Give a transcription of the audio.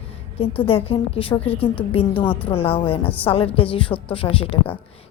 কিন্তু দেখেন কৃষকের কিন্তু বিন্দুমাত্র লাভ হয় না। চালের কেজি 70-80 টাকা।